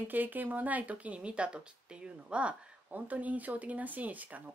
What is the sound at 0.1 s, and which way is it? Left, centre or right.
Speech, right.